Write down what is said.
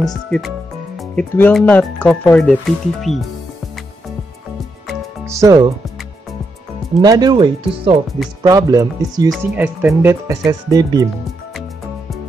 It will not cover the PTV. So, another way to solve this problem is using extended SSD beam.